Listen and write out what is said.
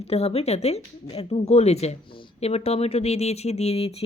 হবে যাতে একদম গলে যায়। এবার টমেটো দিয়ে দিয়েছি।